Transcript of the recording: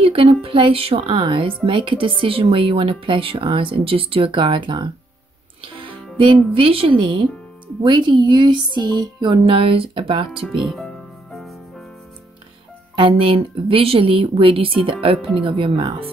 You're going to place your eyes, make a decision where you want to place your eyes and just do a guideline. Then visually, where do you see your nose about to be? And then visually, where do you see the opening of your mouth?